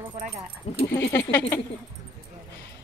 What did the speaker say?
Look what I got.